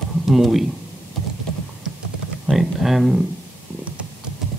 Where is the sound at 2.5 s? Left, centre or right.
Centre.